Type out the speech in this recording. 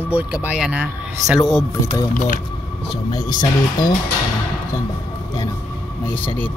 Bolt, kabayan, ha. Sa loob, ito yung bolt. So may isa dito. Saan ba? Yan o. May isa dito.